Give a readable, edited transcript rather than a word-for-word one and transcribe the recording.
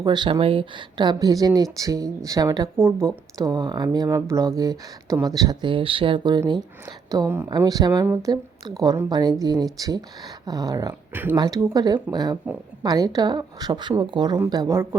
করে সেমাইটা ভেজে নিচ্ছি, সেমাইটা করব। তো আমি আমার ব্লগে তোমাদের সাথে শেয়ার করে নিই। তো আমি সেমাইয়ের মধ্যে গরম পানি দিয়ে নিচ্ছি। আর মাল্টি কুকারে পানিটা সবসময় গরম ব্যবহার।